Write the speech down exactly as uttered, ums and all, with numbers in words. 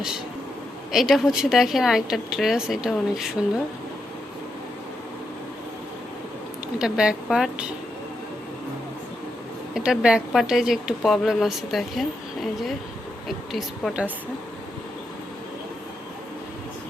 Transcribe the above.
এটা হচ্ছে দেখেন আরেকটা ড্রেস, এটা অনেক সুন্দর। এটা ব্যাক পার্ট, এটা ব্যাক পার্টে যে একটু প্রবলেম আছে দেখেন, এই যে একটু স্পট আছে।